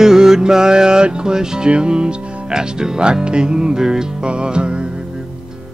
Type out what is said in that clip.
My odd questions, asked if I came very far.